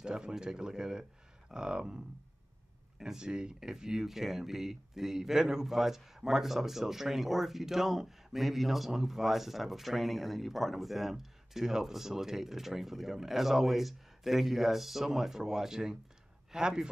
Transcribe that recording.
Definitely take a look at it and see if you can be the vendor who provides Microsoft Excel training, or if you don't, maybe you know someone who provides this type of training and then you partner with them to help facilitate the training for the government. As always, thank you guys so much for watching. Happy